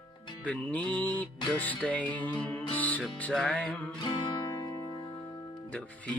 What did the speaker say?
Beneath the stains of time, the